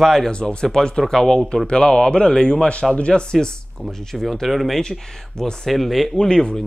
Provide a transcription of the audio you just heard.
Várias, ó. Você pode trocar o autor pela obra, leia o Machado de Assis. Como a gente viu anteriormente, você lê o livro.